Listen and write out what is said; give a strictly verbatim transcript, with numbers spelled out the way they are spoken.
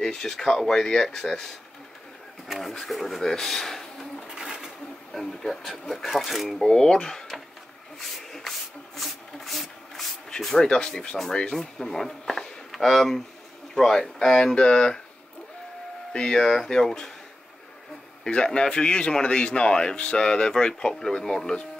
is just cut away the excess. Uh, let's get rid of this and get the cutting board, which is very dusty for some reason. Never mind. Um, right, and uh, the uh, the old exact. Now, if you're using one of these knives, uh, they're very popular with modelers.